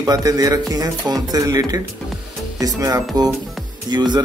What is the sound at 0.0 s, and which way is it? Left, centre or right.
A man's voice, right.